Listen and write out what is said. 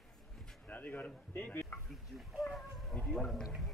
जाँदै गरौँ।